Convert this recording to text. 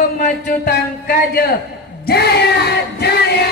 Mecutan Kaja. Jaya, jaya.